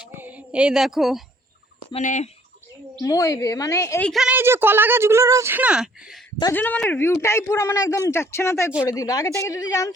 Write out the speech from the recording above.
এই দেখো মানে মইবে, মানে এইখানে এই যে কলা গাছগুলো রয়েছে না, তার জন্য মানে ভিউটাই পুরো মানে একদম যাচ্ছে না তাই করে দিল। আগে থেকে যদি জানতাম।